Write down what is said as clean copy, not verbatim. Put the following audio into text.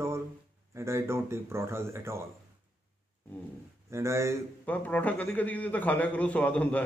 All, and I don't take parathas at all. And I پر پراٹھا کدی کدی تاں کھا لیا کرو، سواد ہوندا۔